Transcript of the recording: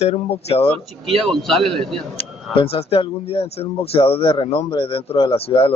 Ser un boxeador? Víctor Chiquilla González le decía. ¿Pensaste algún día en ser un boxeador de renombre dentro de la ciudad de